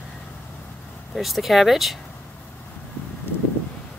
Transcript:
There's the cabbage.